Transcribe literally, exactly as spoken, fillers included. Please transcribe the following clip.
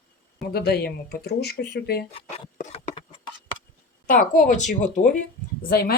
Ми додаємо петрушку сюди. Так, овочі готові. Займемося.